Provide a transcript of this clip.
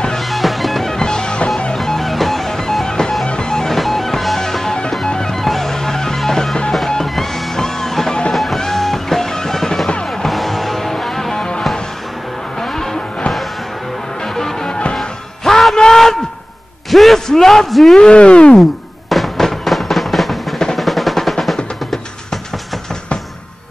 How much Kiss loves you.